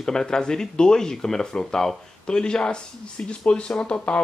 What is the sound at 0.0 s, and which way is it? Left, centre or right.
Speech, centre.